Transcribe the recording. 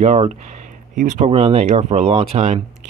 Yard. He was programmed on that yard for a long time.